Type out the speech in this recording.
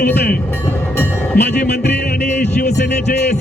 होत आहे. माजी मंत्री आणि शिवसेनेचे.